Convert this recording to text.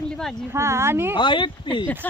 हा, आणि हा, एकटी.